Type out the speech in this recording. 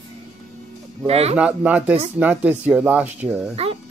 Well, not this year. Last year.